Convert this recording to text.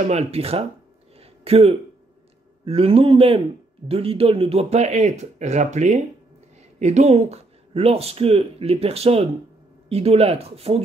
Al-Picha, que le nom même de l'idole ne doit pas être rappelé, et donc, lorsque les personnes idolâtres font